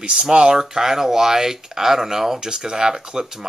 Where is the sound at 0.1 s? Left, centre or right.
Right.